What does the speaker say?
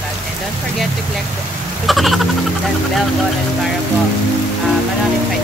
And don't forget to click that bell button para po ma-notify.